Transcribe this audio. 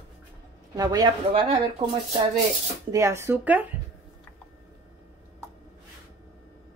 La voy a probar a ver cómo está de azúcar.